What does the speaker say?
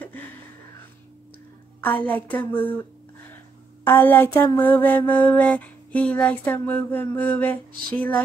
I like to move. I like to move it, move it. He likes to move it, move it. She likes.